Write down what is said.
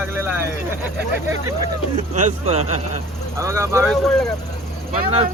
लागलेला आहे. मस्त. हा बघा, 22 50.